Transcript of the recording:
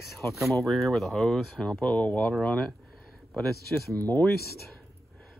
I'll come over here with a hose and I'll put a little water on it, but it's just moist.